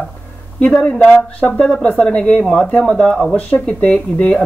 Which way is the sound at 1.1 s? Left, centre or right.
Left.